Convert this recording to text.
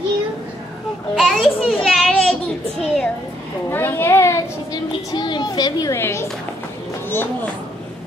Alice is already 2. Not yet. She's gonna be 2 in February.